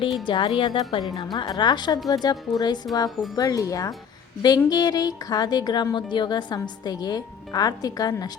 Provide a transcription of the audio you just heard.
ಜಾರಿಯಾದ ಪರಿಣಾಮ ರಾಷ್ಟ್ರಧ್ವಜ ಪೂರೈಸುವ ಹುಬ್ಬಳ್ಳಿಯ ಬೆಂಗೇರಿ ಖಾದಿ ಗ್ರಾಮೋದ್ಯೋಗ ಸಂಸ್ಥೆಗೆ ಆರ್ಥಿಕ ನಷ್ಟ.